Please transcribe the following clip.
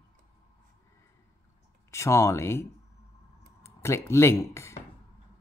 Charlie, click link.